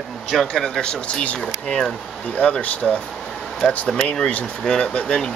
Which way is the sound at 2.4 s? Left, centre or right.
Left.